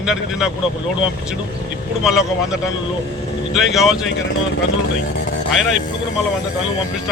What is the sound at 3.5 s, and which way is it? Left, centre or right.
Speech, centre.